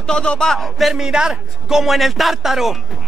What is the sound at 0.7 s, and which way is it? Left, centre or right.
Speech, centre.